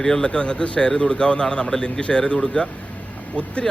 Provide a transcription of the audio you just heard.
മീഡിയകളിലൊക്കെ നിങ്ങൾക്ക് ഷെയർ ചെയ്ത് കൊടുക്കാവുന്നതാണ്. നമ്മുടെ ലിങ്ക് ഷെയർ ചെയ്ത് കൊടുക്കുക. ഒത്തിരി.